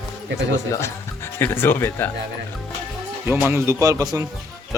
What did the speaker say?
बसलो, झोप येता. ह्यो माणूस दुपारपासून.